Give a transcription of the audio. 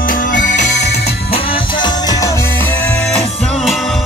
Mátame a besos.